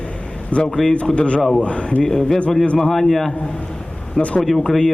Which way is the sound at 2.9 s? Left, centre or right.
Centre.